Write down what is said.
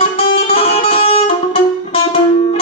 (no speech)